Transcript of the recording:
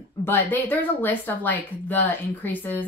But there's a list of like the increases.